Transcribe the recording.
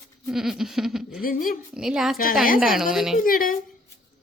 ഇതിനി ഇനി ലാസ്റ്റ് തണ്ടാണ് മോനെ. സമ്മതിക്കൂലേടെ.